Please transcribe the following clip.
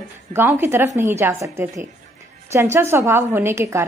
गांव की तरफ नहीं जा सकते थे। चंचल स्वभाव होने के कारण।